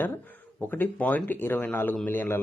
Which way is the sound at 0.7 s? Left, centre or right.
Left.